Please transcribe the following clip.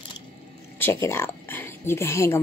Check it out. You can hang them.